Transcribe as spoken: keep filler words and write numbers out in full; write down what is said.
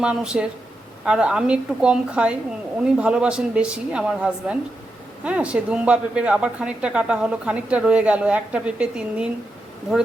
মানুষের। আর আমি একটু কম খাই, উনি ভালোবাসেন বেশি, আমার হাজব্যান্ড। হ্যাঁ, সে দুম্বা পেঁপের আবার খানিকটা কাটা হলো, খানিকটা রয়ে গেল। একটা পেঁপে তিন দিন ধরে।